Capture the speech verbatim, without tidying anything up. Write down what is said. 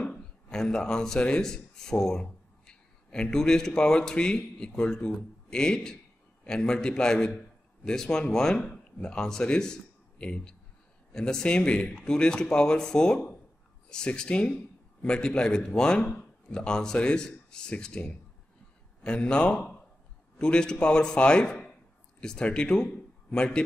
and the answer is four. And two raised to power three equal to eight, and multiply with this one, one, the answer is eight. In the same way, two raised to power four, sixteen, multiply with one, the answer is sixteen. And now two raised to power five is thirty-two, multiply